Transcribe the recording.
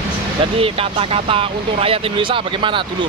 Jadi kata-kata untuk rakyat Indonesia bagaimana dulu?